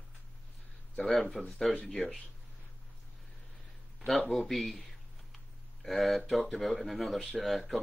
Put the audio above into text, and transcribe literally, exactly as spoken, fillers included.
To learn for the thousand years. That will be uh, talked about in another uh, coming.